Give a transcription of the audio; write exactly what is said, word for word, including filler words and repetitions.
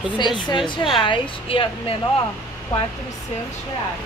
Tudo em dez seiscentos vezes. Reais e a menor, quatrocentos reais.